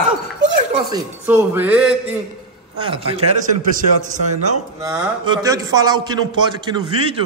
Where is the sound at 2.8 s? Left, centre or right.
Centre.